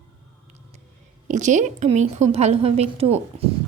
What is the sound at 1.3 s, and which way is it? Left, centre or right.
A woman's voice, right.